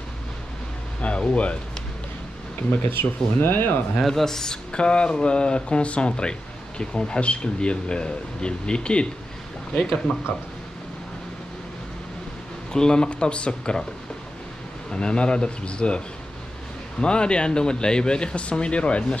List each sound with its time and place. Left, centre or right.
1.3 s speech: left
2.7 s speech: left
4.0 s speech: centre
4.7 s speech: left
10.3 s speech: left
12.7 s speech: centre
14.9 s speech: left
17.0 s speech: left